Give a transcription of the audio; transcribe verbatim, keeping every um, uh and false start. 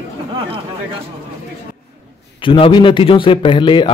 चुनावी नतीजों से पहले।